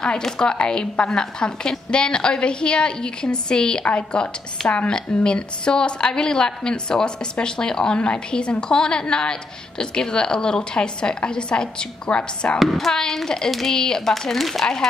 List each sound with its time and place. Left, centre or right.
0.4 s a woman's voice: left
4.8 s a woman's voice: left
12.6 s speech: centre